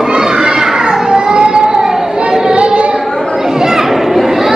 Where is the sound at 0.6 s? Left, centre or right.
Centre.